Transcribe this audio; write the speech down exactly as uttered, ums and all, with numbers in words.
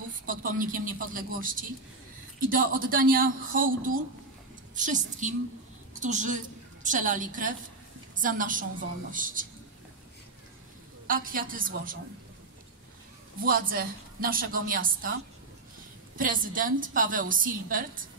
Pod Pomnikiem Niepodległości i do oddania hołdu wszystkim, którzy przelali krew za naszą wolność. A kwiaty złożą władze naszego miasta, prezydent Paweł Silbert.